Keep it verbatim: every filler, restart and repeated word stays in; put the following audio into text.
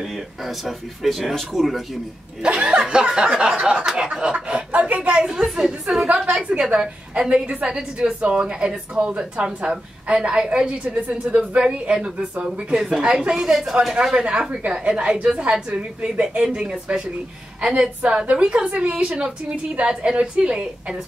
Ah, safi fresh. Yeah. Nashukuru lakini. Okay, guys, listen. So they got back together and they decided to do a song, and it's called Tam Tam. And I urge you to listen to the very end of the song because I played it on Urban Africa and I just had to replay the ending especially. And it's uh, the reconciliation of Timmy Tdat and Otile, and it's